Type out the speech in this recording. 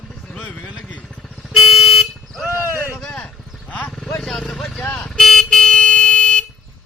লইবে নাকি? হ্যাঁ। পয়সা আছে, পয়সা।